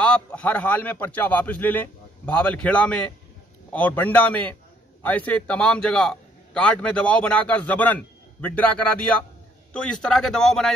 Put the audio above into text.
आप हर हाल में पर्चा वापस ले लें। भावलखेड़ा में और बंडा में ऐसे तमाम जगह कार्ट में दबाव बनाकर जबरन विड्रा करा दिया। तो इस तरह के दबाव बनाए।